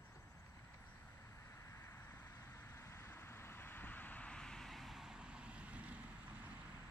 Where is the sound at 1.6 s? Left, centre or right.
Left; by 5.9 s centre.